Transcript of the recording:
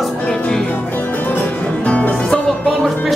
Por aqui. Salva de palmas para.